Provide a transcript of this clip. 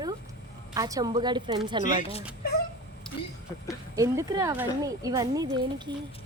ఆ చంబుగాడి ఫ్రెండ్స్ అనమాట. ఎందుకురా అవన్నీ, ఇవన్నీ దేనికి?